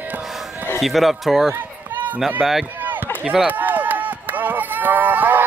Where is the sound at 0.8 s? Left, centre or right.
Centre.